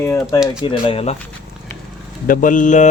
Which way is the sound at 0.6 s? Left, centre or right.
Left.